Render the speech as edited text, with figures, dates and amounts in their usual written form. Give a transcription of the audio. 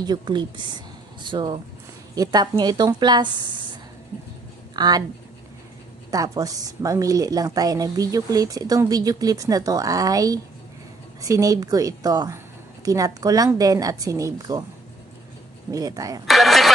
Video clips. So, itap nyo itong plus, add, tapos mamili lang tayo ng video clips. Itong video clips na to ay sinave ko ito. Kinat ko lang din at sinave ko. Mili tayo.